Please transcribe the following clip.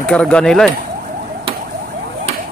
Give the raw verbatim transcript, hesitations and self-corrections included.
Karga nila eh.